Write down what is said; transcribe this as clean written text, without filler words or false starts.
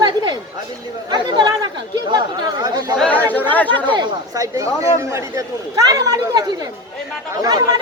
দিবেন? আপনি তো রাজাকার, কি করতে কারে মাটি দিয়ে দিবেন?